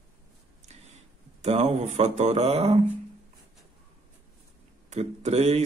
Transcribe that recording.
Então, vou fatorar 3.